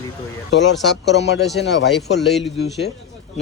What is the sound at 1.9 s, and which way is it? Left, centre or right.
Speech, centre.